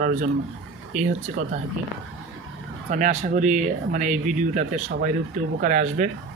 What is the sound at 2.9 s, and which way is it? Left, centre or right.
Speech, right.